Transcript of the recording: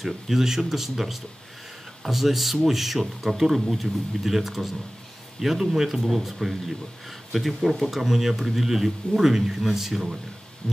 Не за счет государства, а за свой счет, который будете выделять в казну. Я думаю, это было бы справедливо. До тех пор, пока мы не определили уровень финансирования,